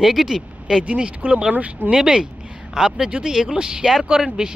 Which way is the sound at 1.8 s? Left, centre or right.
Right.